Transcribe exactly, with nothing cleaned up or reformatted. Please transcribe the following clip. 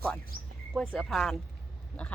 ก่อนกล้วยเสือพรานนะคะ